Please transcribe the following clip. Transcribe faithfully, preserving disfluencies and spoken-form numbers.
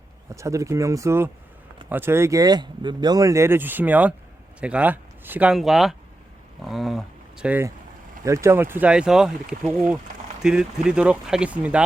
차두리 김명수, 어, 저에게 명을 내려주시면 제가 시간과 어, 저의 열정을 투자해서 이렇게 보고 드리, 드리도록 하겠습니다.